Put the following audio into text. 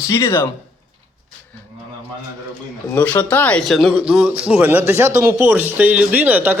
Сілі там? Ну, нормальна драбина. Ну шатається. Ну слухай, на 10-му поверсі стоїть людина, так.